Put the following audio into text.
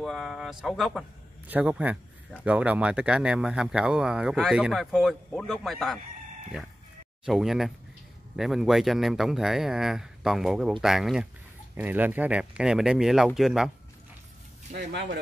6 gốc anh. 6 gốc ha. Dạ. Rồi bắt đầu mời tất cả anh em tham khảo gốc đầu tiên nha. Mai phôi, 4 gốc mai tàn. Dạ. Xù nha anh em. Để mình quay cho anh em tổng thể toàn bộ cái bộ tàn đó nha. Cái này lên khá đẹp. Cái này mình đem về lâu chưa anh Bảo? Này mang về.